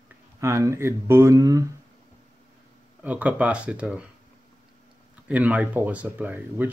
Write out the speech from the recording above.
and it burned a capacitor in my power supply, which